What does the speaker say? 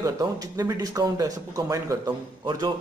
करता हूँ, जितने भी डिस्काउंट है सबको कंबाइन करता हूँ और जो।